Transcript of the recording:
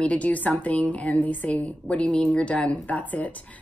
Me to do something and they say, what do you mean you're done? That's it.